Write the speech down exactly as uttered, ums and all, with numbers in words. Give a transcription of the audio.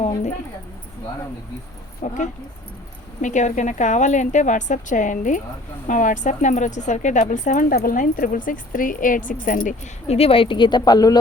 బాగుంది. ఓకే, మీకు ఎవరికైనా కావాలి అంటే వాట్సాప్ చేయండి. మా వాట్సాప్ నెంబర్ వచ్చేసరికి double seven double nine triple six three eight six అండి. ఇది వైట్ గీత పళ్ళులో.